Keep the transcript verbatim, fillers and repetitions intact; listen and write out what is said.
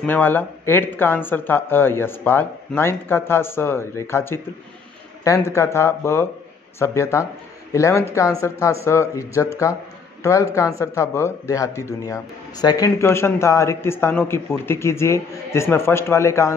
वाला। एट्थ का आंसर था अ यशपाल, नाइन्थ का था स रेखाचित्र, टेंथ का था ब सभ्यता, इलेवेंथ का आंसर था स इज्जत का, ट्वेल्थ का आंसर था ब देहाती दुनिया। सेकंड क्वेश्चन था रिक्त स्थानों की पूर्ति कीजिए, जिसमें फर्स्ट वाले का।